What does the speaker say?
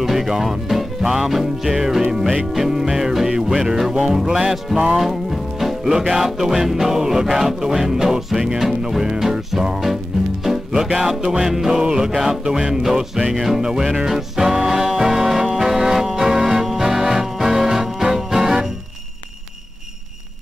Be gone. Tom and Jerry making merry, winter won't last long. Look out the window, look out the window, singing the winter song. Look out the window, look out the window, singing the winter song.